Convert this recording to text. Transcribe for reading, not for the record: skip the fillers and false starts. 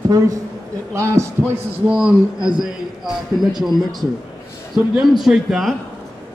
Proof, it lasts twice as long as a conventional mixer. So to demonstrate that,